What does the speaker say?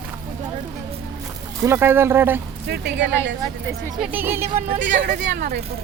तुला काय झालं रडाय? स्वीटी गेलेली. स्वीटी गेली म्हणून. तिच्याकडेच येणार आहे.